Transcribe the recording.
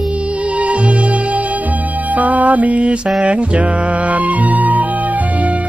ฟ้ามีแสงจันทร์